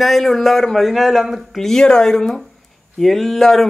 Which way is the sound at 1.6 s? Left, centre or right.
Centre.